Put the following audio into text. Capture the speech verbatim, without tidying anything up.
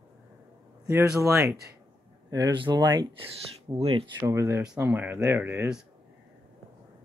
There's a light. There's the light switch over there somewhere. There it is.